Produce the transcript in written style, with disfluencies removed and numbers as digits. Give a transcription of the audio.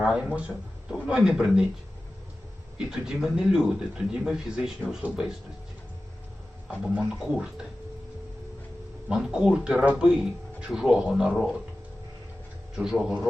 Граємося, то воно й не бринить. І тоді ми не люди, тоді ми фізичні особистості. Або манкурти. Манкурти — раби чужого народу, чужого роду.